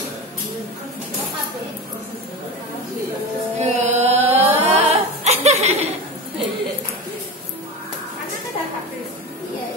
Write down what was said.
Iya.